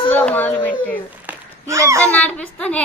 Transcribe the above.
మొదలు పెట్టాడు. వీళ్ళిద్దరు నడిపిస్తానే.